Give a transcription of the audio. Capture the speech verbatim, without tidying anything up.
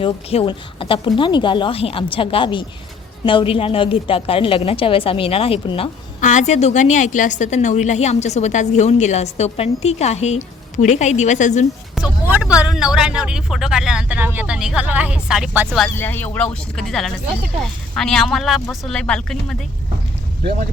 निरोप घेऊन आता पुन्हा निघालो आहे आमच्या गावी, नवरीला न घेता, कारण लग्नाच्या वेळेस आम्ही येणार आहे पुन्हा. आज या दोघांनी ऐकलं असतं तर नवरीलाही आमच्यासोबत आज घेऊन गेलं असतं, पण ठीक आहे, पुढे काही दिवस अजून. सो पोट भरून नवरा नवरीने फोटो काढल्यानंतर आम्ही आता निघालो आहे. साडेपाच वाजले आहे, एवढा उशीर कधी झाला नसेल. आणि आम्हाला बसवलंय बाल्कनीमध्ये.